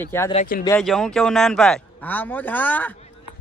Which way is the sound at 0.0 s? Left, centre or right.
Centre.